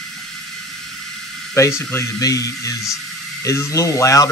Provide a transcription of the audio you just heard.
Basically, to me, is a little louder.